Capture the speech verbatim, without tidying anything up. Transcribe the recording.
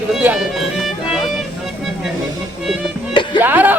விந்தையாக இருக்கிறது. யாரா?